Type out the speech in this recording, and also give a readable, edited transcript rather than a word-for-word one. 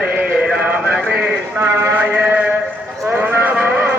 ராமகிருஷ்ணாய ஓம் நமோ.